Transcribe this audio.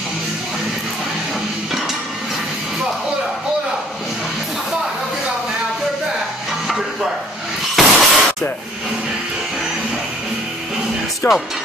Come on, pull it up, pull it up. Come on, don't give up now. Get it back. Get it back. Set. Let's go.